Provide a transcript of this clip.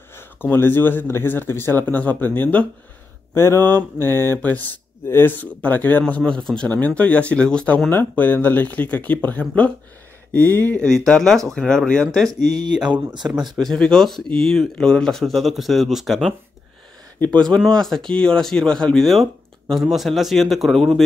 Como les digo, esa inteligencia artificial apenas va aprendiendo, pero pues es para que vean más o menos el funcionamiento. Ya si les gusta una, pueden darle clic aquí, por ejemplo, y editarlas o generar variantes y aún ser más específicos y lograr el resultado que ustedes buscan, ¿no? Y pues bueno, hasta aquí ahora sí voy a dejar el video. Nos vemos en la siguiente con algún video.